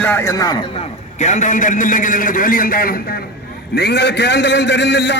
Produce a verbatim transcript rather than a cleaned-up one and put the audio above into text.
എന്നാണ്. കേന്ദ്രം തരുന്നില്ലെങ്കിൽ നിങ്ങളുടെ ജോലി എന്താണ്? നിങ്ങൾ കേന്ദ്രം തരുന്നില്ല.